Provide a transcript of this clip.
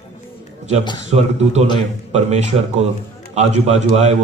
जब स्वर्गदूतों ने परमेश्वर को आजू बाजू आए, वो।